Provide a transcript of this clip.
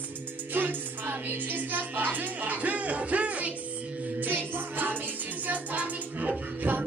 Drinks by me, drinks, girls by me. Yeah. Drinks, drinks by me, drinks, girls by me.